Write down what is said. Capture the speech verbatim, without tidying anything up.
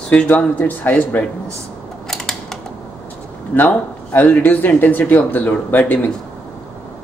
Switched on with its highest brightness. Now I will reduce the intensity of the load by dimming.